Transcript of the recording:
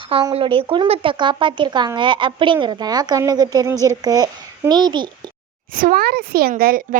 அவங்களுடைய குடும்பத்தை காப்பாற்றிருக்காங்க அப்படிங்கிறதெல்லாம் கண்ணுக்கு தெரிஞ்சிருக்கு. நீதி சுவாரஸ்யங்கள்.